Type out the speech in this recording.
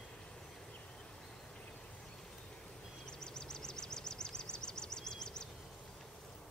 (no speech)